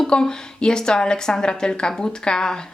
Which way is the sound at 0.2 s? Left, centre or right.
Left.